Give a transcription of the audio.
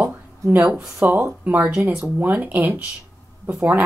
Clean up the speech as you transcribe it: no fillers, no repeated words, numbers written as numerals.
No full margin is 1 inch before and